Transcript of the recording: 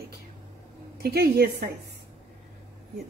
देखिए, ठीक है, ये साइज, ये।